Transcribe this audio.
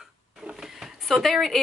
So there it